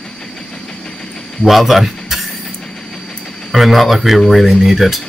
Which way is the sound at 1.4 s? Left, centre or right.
Centre.